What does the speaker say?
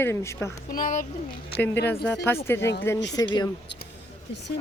Güzelmiş bak. Bunu alabilir miyim? Ben biraz daha pastel renklerini seviyorum.